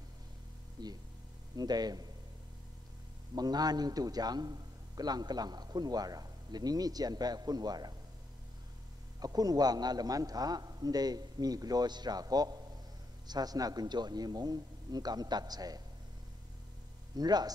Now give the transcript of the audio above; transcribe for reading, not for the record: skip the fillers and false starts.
i, ndai 5 ning du jang, kalang kalang ahkun wa ra, laning mi chyen bai ahkun wa ra. Ahkun wa nga laman hta, ndai mi galaw shara kaw, sasana ginjaw ni mung n kam dat sai, n ra.